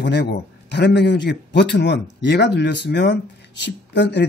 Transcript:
보내고 다른 명령 중에 버튼 1 얘가 눌렸으면 10번 LED.